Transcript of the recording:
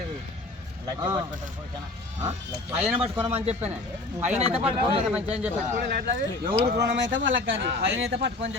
పైన పట్టుకోనమని చెప్పాను. పైన అయితే పట్టుకోలేదు మంచి అని చెప్పాను. ఎవరు రుణం అయితే వాళ్ళకి కానీ పైన అయితే పట్టుకొని.